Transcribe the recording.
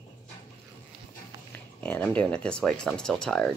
And I'm doing it this way because I'm still tired.